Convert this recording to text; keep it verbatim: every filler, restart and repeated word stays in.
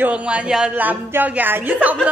Giường mà giờ làm cho gà dưới sông.